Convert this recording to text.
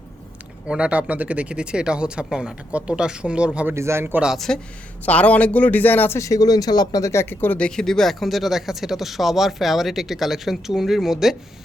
ওড়নাটা আপনাদেরকে দেখিয়ে দিচ্ছি। এটা হচ্ছে আপনার ওড়নাটা কতটা সুন্দরভাবে ডিজাইন করা আছে। সো আরও অনেকগুলো ডিজাইন আছে, সেগুলো ইনশাল্লাহ আপনাদেরকে এক এক করে দেখিয়ে দিব। এখন যেটা দেখাচ্ছে এটা তো সবার ফেভারিট একটি কালেকশন চুনরির মধ্যে।